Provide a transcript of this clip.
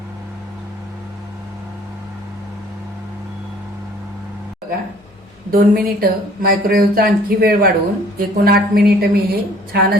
बघा, 2 मिनिटं मायक्रोवेव्हचा आणखी वेळ वाढवून एकूण 8 मिनिटं मी हे छान.